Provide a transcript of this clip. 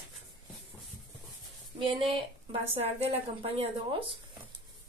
Viene bazar de la campaña 2.